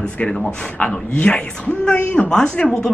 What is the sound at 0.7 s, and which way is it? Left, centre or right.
A man's voice, left.